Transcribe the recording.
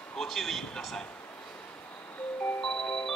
ご注意ください。